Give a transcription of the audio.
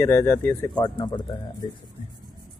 रह जाती है, उसे काटना पड़ता है, आप देख सकते हैं।